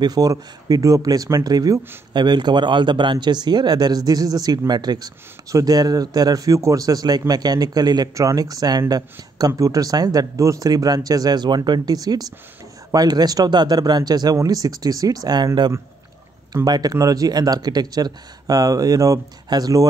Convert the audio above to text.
Before we do a placement review, I will cover all the branches here. This is the seat matrix. So there are few courses like mechanical, electronics and computer science, that those three branches has 120 seats, while rest of the other branches have only 60 seats, and biotechnology and architecture has lower.